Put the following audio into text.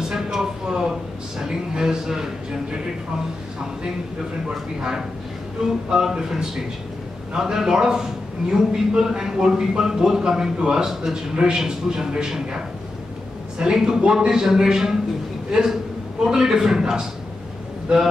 Concept of selling has generated from something different what we had to a different stage. Now there are a lot of new people and old people both coming to us, the generations, two generation gap. Selling to both these generation is totally different task. The